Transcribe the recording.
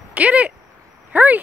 Get it. Hurry.